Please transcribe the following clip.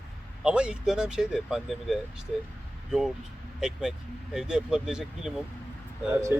Ama ilk dönem şeydi pandemide işte yoğurt, ekmek, evde yapılabilecek minimum Her şey.